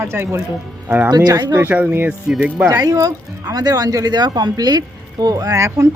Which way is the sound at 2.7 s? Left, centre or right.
Right.